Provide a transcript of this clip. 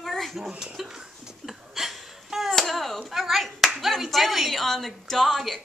So, All right, what are we doing? Me on the dog.